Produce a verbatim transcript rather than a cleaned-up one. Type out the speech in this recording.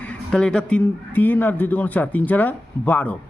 তাহলে এটা তিন, তিন আর দুই দুগুণ চার, তিন চারা বারো।